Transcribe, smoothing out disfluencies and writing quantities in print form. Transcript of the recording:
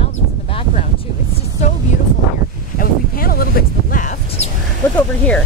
Mountains in the background too. It's just so beautiful here. And if we pan a little bit to the left, look over here.